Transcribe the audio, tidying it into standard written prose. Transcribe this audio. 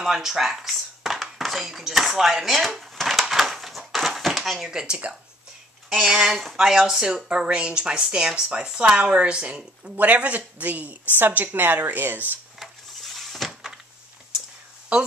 On tracks. So you can just slide them in and you're good to go. And I also arrange my stamps by flowers and whatever the subject matter is.